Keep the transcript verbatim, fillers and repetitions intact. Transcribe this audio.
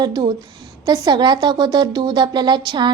दूध. तर सगळ्यात अगोदर दूध आपल्याला छान.